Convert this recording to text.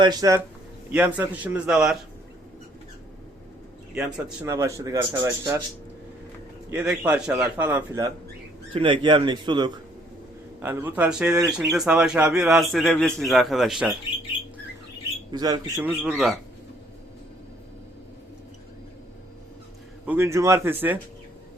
Arkadaşlar, yem satışımız da var. Yem satışına başladık arkadaşlar. Yedek parçalar falan filan. Tünek, yemlik, suluk. Yani bu tarz şeyler için de Savaş abi rahatsız edebilirsiniz arkadaşlar. Güzel kuşumuz burada. Bugün cumartesi.